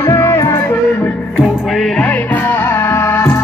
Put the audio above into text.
आगैमोन सफैलायबाय।